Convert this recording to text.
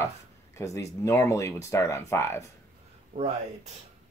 Because these normally would start on 5. Right.